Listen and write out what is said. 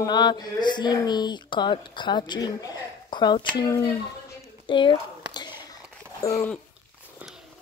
Not see me crouching there.